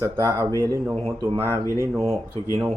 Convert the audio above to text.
Sattā averino hontu mā verino, sukhino